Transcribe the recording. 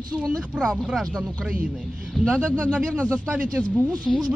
Конституционных прав граждан Украины. Надо, наверное, заставить СБУ службы.